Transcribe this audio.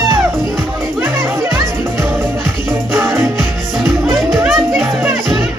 Und drop this.